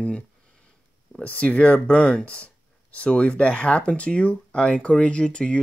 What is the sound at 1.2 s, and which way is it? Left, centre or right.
Speech, left.